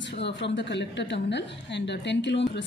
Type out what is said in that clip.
From the collector terminal and 10 kilo.